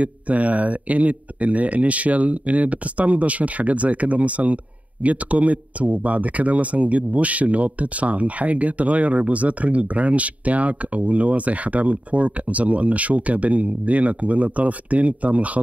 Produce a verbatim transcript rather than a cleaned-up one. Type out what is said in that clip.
Git init اللي هي initial، بتستعمل بقى شوية حاجات زي كده، مثلا git commit، وبعد كده مثلا git push اللي هو بتدفع الحاجة، تغير repository ال branch بتاعك، أو اللي هو زي هتعمل fork، أو زي ما قلنا شوكه بين بينك وبين الطرف الثاني، بتعمل خط.